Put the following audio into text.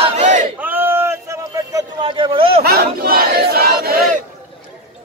बाबासाहेब आंबेडकर, तुम आगे बढ़ो, हम तुम्हारे साथ हैं.